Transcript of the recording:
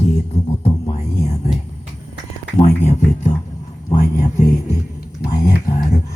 ചെയ്യുന്നത് മൊത്തം മഞ്ഞയാന്നേ. മഞ്ഞ പിത്തം, മഞ്ഞ പെയിന്റ്, മഞ്ഞ കാറ്.